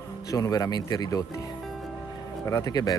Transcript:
Sono veramente ridotti. Guardate che bello.